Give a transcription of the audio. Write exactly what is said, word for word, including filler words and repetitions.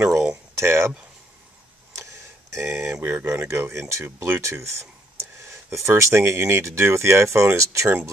General tab, and we are going to go into Bluetooth. The first thing that you need to do with the iPhone is turn